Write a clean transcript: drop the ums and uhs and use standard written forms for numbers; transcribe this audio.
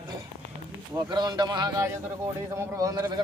वक्रतुंड महाकाय सुरकोटि समप्रभ.